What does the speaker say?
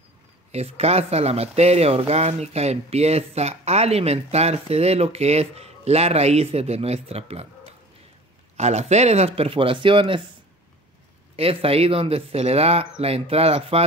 Escasa la materia orgánica, empieza a alimentarse de lo que es las raíces de nuestra planta. Al hacer esas perforaciones, es ahí donde se le da la entrada fácil.